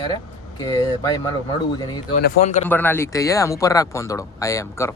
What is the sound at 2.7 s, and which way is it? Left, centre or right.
Speech, centre.